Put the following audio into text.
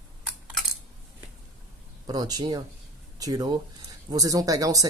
Prontinho, ó. Tirou. Vocês vão pegar um